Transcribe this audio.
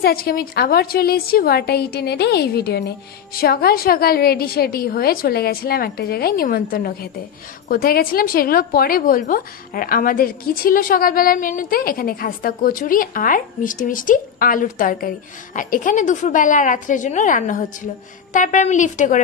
আজকে আমি আবার চলে এসেছি what I eat in a day এই ভিডিও নিয়ে। সকাল সকাল রেডি সেডি হয়ে চলে গেছিলাম একটা জায়গায় নিমন্ত্রণ খেতে। কোথায় গেছিলাম সেগুলো পরে বলবো। আর আমাদের কি ছিল সকালবেলার মেনুতে, এখানে খাস্তা কচুরি আর মিষ্টি মিষ্টি আলুর তরকারি। আর এখানে দুপুরবেলা রাত্রের জন্য রান্না হচ্ছিল। তারপর আমি লিফটে করে।